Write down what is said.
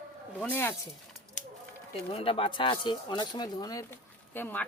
ধনে আছে, এই ধনেটা বাছা আছে। অনেক সময় ধনে মাটি।